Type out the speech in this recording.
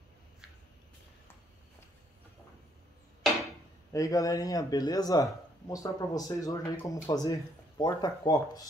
E aí galerinha, beleza? Vou mostrar pra vocês hoje aí como fazer porta-copos.